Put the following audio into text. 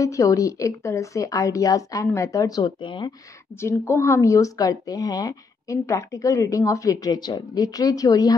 Theory एक तरह से ideas and methods होते हैं जिनको हम यूज़ करते हैं in practical reading of literature. Literary theory.